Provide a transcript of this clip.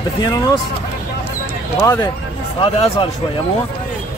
ب2.5. وهذا أصغر شوية مو؟